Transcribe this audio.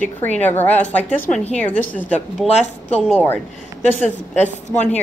Decreeing over us. Like this one here, this is the bless the Lord. This one here.